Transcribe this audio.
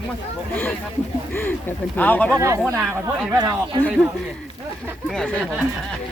แต่เพิ่น เอาข่อยพ่อหัวหน้าข่อยพ่ออีกแม่เรา ใส่ถุงนี่ เนื้อใส่ถุง